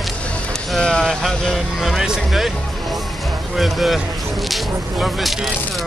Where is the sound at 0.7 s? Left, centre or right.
Centre.